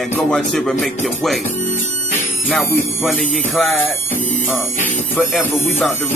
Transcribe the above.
Go out here and make your way. Now we Bonnie and Clyde. Forever we bout to.